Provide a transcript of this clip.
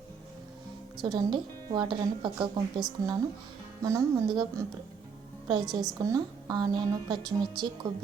చూడండి, వాటర్ అన్ని పక్కకు పంపేసుకున్నాను. మనం ముందుగా ఫ్రై చేసుకున్న ఆనియన్, పచ్చిమిర్చి, కొబ్బరి.